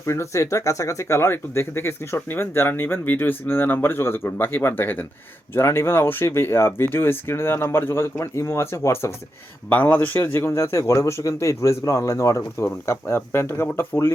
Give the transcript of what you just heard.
Print হচ্ছে এটা, কাছাকাছি কালার, একটু দেখে দেখে স্ক্রিনশট নেবেন। যারা নেবেন ভিডিও স্ক্রিনে দেওয়া নাম্বারে যোগাযোগ করুন, বাকি পার্ট দেখাই দেন। যারা নেবেন অবশ্যই ভিডিও স্ক্রিনে দেওয়া নাম্বারে যোগাযোগ করবেন। ইমো আছে, হোয়াটসঅ্যাপ আছে। বাংলাদেশের যে কোনো জায়গা থেকে ঘরে বসে কিন্তু এই ড্রেসগুলো অনলাইনে অর্ডার করতে পারবেন। প্যান্টের কাপড়টা ফুললি।